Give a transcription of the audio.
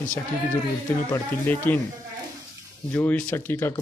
चक्की की ज़रूरत नहीं पड़ती। लेकिन जो इस चक्की का।